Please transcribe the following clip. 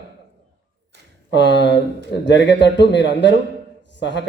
జరిగేటట్టు మీరు అందరూ.